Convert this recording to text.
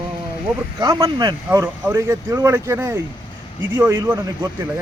ಒಬ್ಬರು common man ಅವರು, ಅವರಿಗೆ ತಿಳುವಳಿಕೆನೇ ಇದೆಯೋ ಇಲ್ವೋ ನನಗೆ ಗೊತ್ತಿಲ್ಲ.